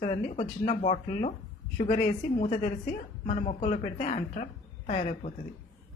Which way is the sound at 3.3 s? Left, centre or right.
Left.